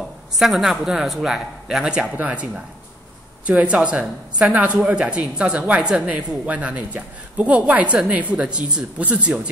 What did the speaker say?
三个钠不断的出来，两个钾不断的进来，就会造成三钠出二钾进，造成外正内负，外钠内钾。不过外正内负的机制不是只有这。